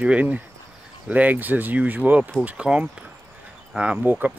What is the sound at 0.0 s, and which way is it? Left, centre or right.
Speech, right.